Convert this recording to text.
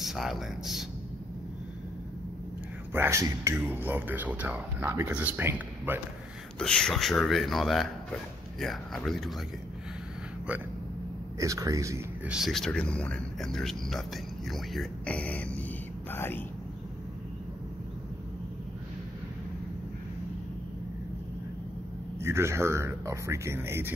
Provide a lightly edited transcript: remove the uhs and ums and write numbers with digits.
Silence. But I actually do love this hotel. Not because it's pink, but the structure of it and all that. But yeah, I really do like it. But it's crazy. It's 6:30 in the morning and there's nothing. You don't hear anybody. You just heard a freaking 18.